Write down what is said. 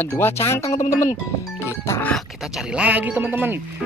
Dua cangkang teman-teman. Kita cari lagi teman-teman.